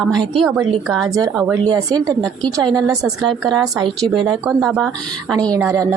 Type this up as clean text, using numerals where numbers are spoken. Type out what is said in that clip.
माहिती आवडली का? जर आवडली असेल तर नक्की चॅनलला सबस्क्राईब करा, साईडची बेल आयकॉन दाबा आणि येणाऱ्या.